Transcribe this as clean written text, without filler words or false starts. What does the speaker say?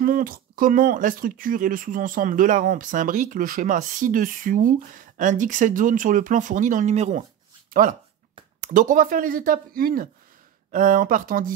Montre comment la structure et le sous-ensemble de la rampe s'imbriquent. Le schéma ci-dessous indique cette zone sur le plan fourni dans le numéro 1. Voilà. Donc on va faire les étapes 1 en partant.